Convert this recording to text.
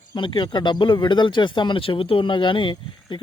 మనకి యొక్క డబ్బులు విడుదల చేస్తామని చెబుతూ ఉన్నా కానీ.